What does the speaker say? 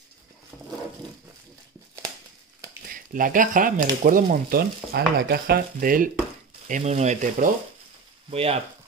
La caja me recuerda un montón a la caja del M1T Pro. Voy a